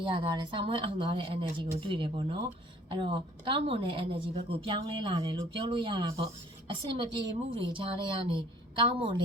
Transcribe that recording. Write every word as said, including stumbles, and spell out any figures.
ရသွားတယ်စာမေးပွဲအောင်သွားတဲ့ energy ကိုတွေ့တယ်ပေါ့နော်အဲ့တော့ကောင်းမွန်တဲ့ energy ဘက်ကိုပြောင်းလဲလာတယ်လို့ပြောလို့ရတာပေါ့။အဆင်မပြေမှုတွေကြားထဲကနေကောင်းမွန်